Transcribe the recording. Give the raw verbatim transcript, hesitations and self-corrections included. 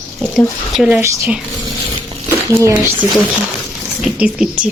এই তো চলে আসছে, নিয়ে আসছি, দেখি বিস্কিট টিস্কিট।